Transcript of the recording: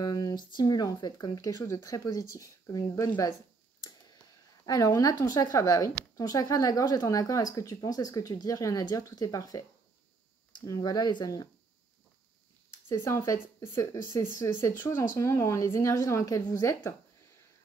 stimulant en fait, comme quelque chose de très positif, comme une bonne base. Alors, on a ton chakra, bah oui, ton chakra de la gorge est en accord avec ce que tu penses et ce que tu dis, rien à dire, tout est parfait. Donc voilà les amis. C'est ça en fait, c'est cette chose en ce moment dans les énergies dans lesquelles vous êtes.